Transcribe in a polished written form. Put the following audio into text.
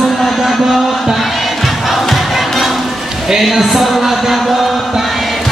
La gavota. E na sola gavota.